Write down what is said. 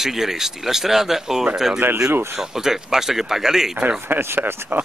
Consiglieresti? La strada o hotel di lusso? Hotel, basta che paga lei, però. Certo.